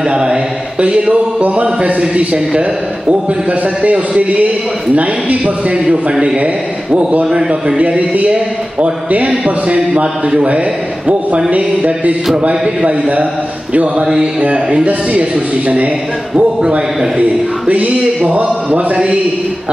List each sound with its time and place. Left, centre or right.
0.1 s a man's voice: right
1.5 s speech: right
2.0 s a man's voice: right
4.2 s speech: right
5.7 s speech: right
7.3 s a man's voice: right
7.8 s speech: right
9.9 s speech: right
11.5 s music: right
14.4 s a man's voice: right
15.6 s speech: right
16.3 s a man's voice: right
17.2 s speech: right
18.3 s music: right